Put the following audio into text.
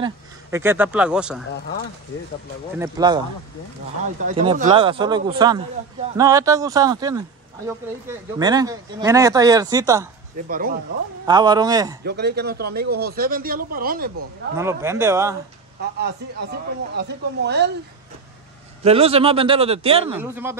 Es que está plagosa. Ajá, sí, está plagosa. Tiene plaga. Ajá, tiene plaga, solo es gusano. No, estos gusanos tiene. Ah, yo creí que miren, miren esta yercita. Es varón. Ah, varón es. Yo creí que nuestro amigo José vendía los varones, po. No los vende, va. Así como él. Le luce más venderlos de tierno. Le luce más.